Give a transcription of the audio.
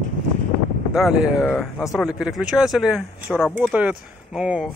Далее настроили переключатели, все работает. Но